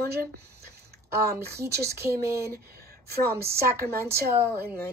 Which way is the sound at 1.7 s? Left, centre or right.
Right.